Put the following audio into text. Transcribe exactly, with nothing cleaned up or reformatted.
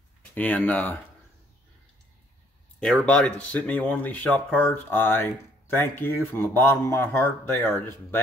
And uh, everybody that sent me one of these shop cards, I thank you from the bottom of my heart. They are just bad.